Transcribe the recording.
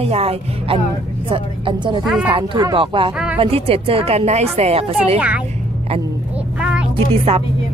ยาย อันเจ้าหน้าที่สถานทูตบอกว่า วันที่ 7 เจอกันนะไอ้แสบ ว่าซั่นเด้ อันกิตติศัพท์